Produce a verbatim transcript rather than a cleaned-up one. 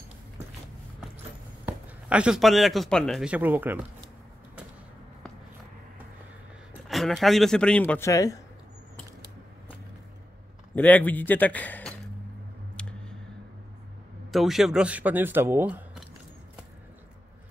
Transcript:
Až to spadne, tak to spadne, když tak půjdu oknem. Nacházíme se v prvním patře, kde, jak vidíte, tak to už je v dost špatném stavu.